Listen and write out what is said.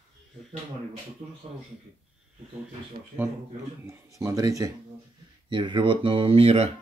Это нормально, вот тут тоже хорошенький. Тут вот есть вообще. Вот, смотрите, из животного мира.